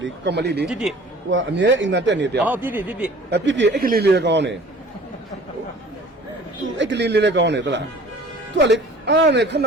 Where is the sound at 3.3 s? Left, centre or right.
Right.